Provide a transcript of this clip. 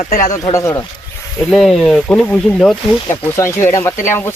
પત્તે લાતો થોડો થોડો. એટલે કોની પૂછીને લો તું? એટલે પૂછવાનું શું, એડા પત્તે લેવા.